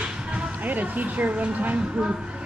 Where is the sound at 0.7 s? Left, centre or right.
Right.